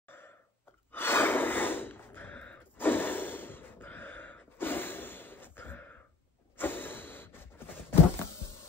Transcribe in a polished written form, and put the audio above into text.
(no speech)